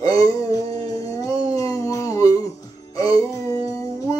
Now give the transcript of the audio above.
Oh, oh, oh, oh.